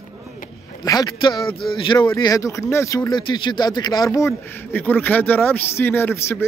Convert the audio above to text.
الحق جراو عليه هذوك الناس، ولا تيشد عندك العربون يقول لك هذا راه ب 60000.